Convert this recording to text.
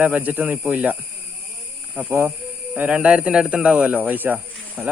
ബഡ്ജറ്റൊന്നും ഇപ്പോൾ ഇല്ല. അപ്പോൾ 2000-ന്റെ അടുത്തുണ്ടാവുമല്ലോ പൈസ. അല്ല.